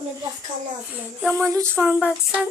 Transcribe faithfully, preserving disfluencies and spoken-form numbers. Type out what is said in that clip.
Buna biraz kan lazım. Ya ama lütfen bak sen.